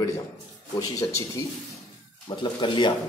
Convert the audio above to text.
बैठ जाओ। कोशिश अच्छी थी, मतलब कर लिया आपने।